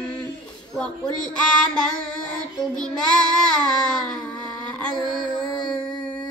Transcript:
وقل آمنت بما.